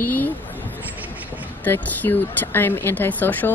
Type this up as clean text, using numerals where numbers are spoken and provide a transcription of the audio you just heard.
The cute I'm antisocial.